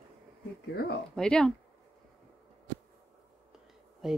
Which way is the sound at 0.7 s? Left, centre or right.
Left.